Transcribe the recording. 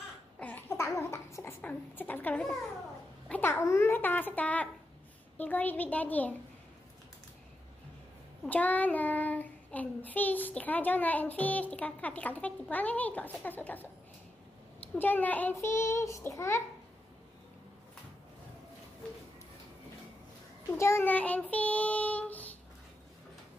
Heta, heta, seta, seta, seta, heta, heta, heta. You go read with Daddy. Jonah and fish, tikha Jonah and fish, tikha kha pi kal tikha ti buang hei to seta seta seta. Jonah and fish, tikha. Jonah and fish.